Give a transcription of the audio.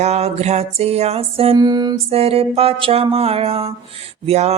व्याघ्राचे आसन सर्पाच्या माळा.